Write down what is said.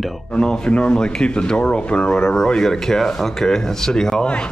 I don't know if you normally keep the door open or whatever. Oh, you got a cat? Okay, that's City Hall.